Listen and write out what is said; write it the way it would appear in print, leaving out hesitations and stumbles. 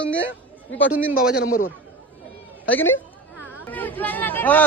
घे, मी पाठवून देईन बाबाच्या नंबरवर, आहे की नाही? हा.